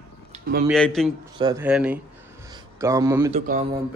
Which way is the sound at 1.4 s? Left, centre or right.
Centre.